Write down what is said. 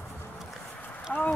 Oh.